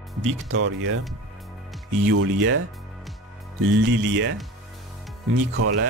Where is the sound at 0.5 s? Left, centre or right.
Right.